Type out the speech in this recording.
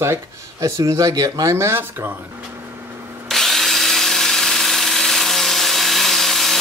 Like as soon as I get my mask on.